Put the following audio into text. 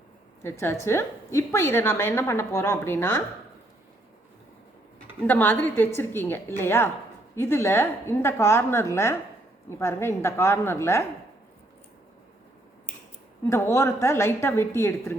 தைச்சாச்சு. இப்போ இதை நம்ம என்ன பண்ண போகிறோம் அப்படின்னா, இந்த மாதிரி தைச்சிருக்கீங்க இல்லையா, இதில் இந்த கார்னரில் பாருங்கள், இந்த கார்னரில் இந்த ஓரத்தை லைட்டாக வெட்டி எடுத்துருங்க.